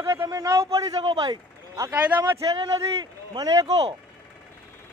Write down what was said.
તમે ના ઉપાડી શકો બાઇક. આ કાયદામાં છે કે નથી મને એ કહો.